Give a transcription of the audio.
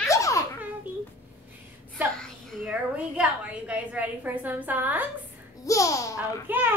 Yeah. So here we go. Are you guys ready for some songs? Yeah. Okay.